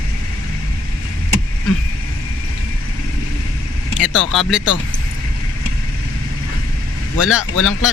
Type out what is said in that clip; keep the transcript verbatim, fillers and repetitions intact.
Ito, kable to. Wala, walang clutch.